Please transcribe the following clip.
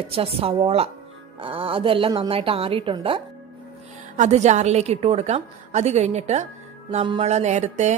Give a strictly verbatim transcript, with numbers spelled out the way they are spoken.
വെച്ച സവോള അതെല്ലാം നന്നായിട്ട് ആറിയിട്ടുണ്ട്. അത് ജാറിലേക്ക് ഇട്ട് കൊടുക്കാം. അത് കഴിഞ്ഞിട്ട് നമ്മൾ നേരത്തെ.